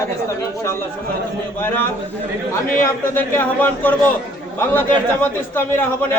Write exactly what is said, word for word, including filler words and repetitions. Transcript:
ইসলামী ইনশাআল্লাহ। সম্মানিত প্রিয় ভাইরা, আমি আপনাদেরকে আহ্বান করব বাংলাদেশ জামায়াতে ইসলামীর আহ্বানে।